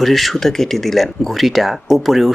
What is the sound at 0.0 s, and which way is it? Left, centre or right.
Speech, centre.